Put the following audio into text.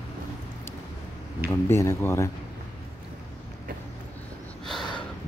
Va bene, cuore?